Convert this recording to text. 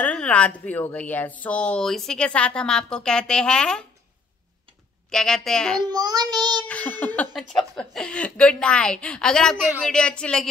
रात भी हो गई है। सो इसी के साथ हम आपको कहते हैं, क्या कहते हैं? Good morning, good night. अगर आपको वीडियो अच्छी लगी।